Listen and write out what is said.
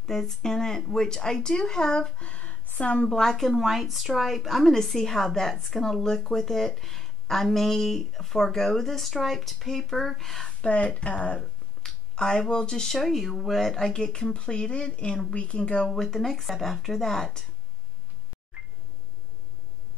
that's in it, which I do have some black and white stripe. I'm going to see how that's going to look with it. I may forego the striped paper, but I will just show you what I get completed, and we can go with the next step after that.